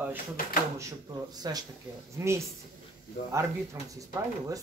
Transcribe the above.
Щодо того, щоб все ж таки в місті арбітром в цій справі.